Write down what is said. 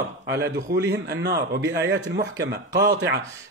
على دخولهم النار، وبآيات محكمة قاطعة.